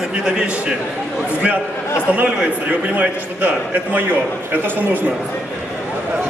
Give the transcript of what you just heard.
Какие-то вещи, взгляд останавливается, и вы понимаете, что да, это мое, это то, что нужно.